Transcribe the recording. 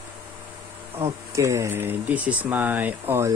Okay, this is my all.